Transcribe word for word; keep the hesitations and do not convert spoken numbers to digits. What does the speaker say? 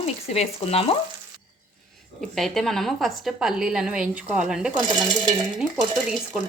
Mixie వేసుకుందాము. ఇప్పుడైతే మనము ఫస్ట్ పల్లీలను వేయించుకోవాలండి. కొంతమంది దీన్ని పొట్టు తీసుకుంటారు.